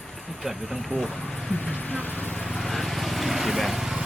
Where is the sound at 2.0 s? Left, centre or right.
Left.